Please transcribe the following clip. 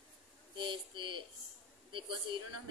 De conseguir unos